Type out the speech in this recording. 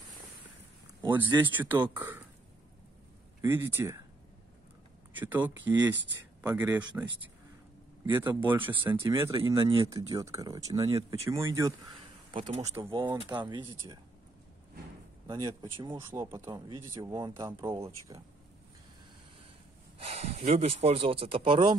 Вот здесь чуток, видите? Чуток есть погрешность. Где-то больше сантиметра и на нет идет, короче. На нет почему идет? Потому что вон там, видите? На нет почему ушло потом? Видите, вон там проволочка. Любишь пользоваться топором?